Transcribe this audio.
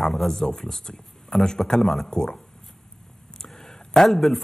عن غزة وفلسطين، أنا مش بتكلم عن الكورة. قلب.